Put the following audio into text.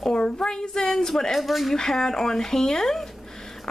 or raisins, whatever you had on hand.